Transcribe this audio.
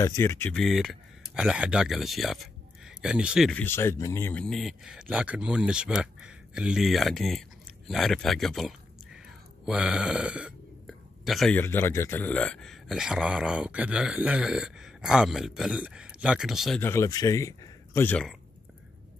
تأثير كبير على حداق الأسياف، يعني يصير في صيد مني مني، لكن مو النسبة اللي يعني نعرفها قبل. وتغير درجة الحرارة وكذا لا عامل، بل لكن الصيد أغلب شيء غزر.